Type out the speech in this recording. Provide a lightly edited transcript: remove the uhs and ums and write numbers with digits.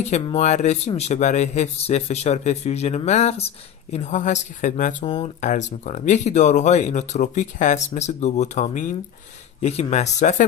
که معرفی می‌شه برای حفظ فشار perfusion مغز اینها هست که خدمتون عرض می‌کنم. یکی داروهای inotropic هست مثل دوبوتامین، یکی مصرف.